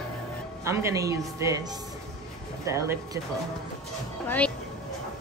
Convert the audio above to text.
I'm gonna use this, the elliptical. Mommy.